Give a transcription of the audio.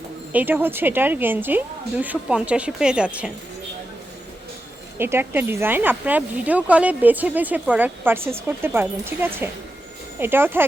এটা হচ্ছে এটার গেঞ্জি, 250-এ পেয়ে যাচ্ছেন। এটা একটা ডিজাইন, আপনারা ভিডিও কলে বেছে বেছে প্রোডাক্ট পারচেস করতে পারবেন, ঠিক আছে? এটাও।